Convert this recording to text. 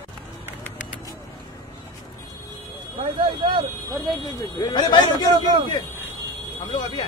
भाई इधर इधर। अरे भाई रुकिए रुकिए रुकिए, हम लोग अभी।